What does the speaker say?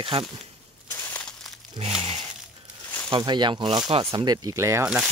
ครับ แหม ความพยายามของเราก็สำเร็จอีกแล้วนะ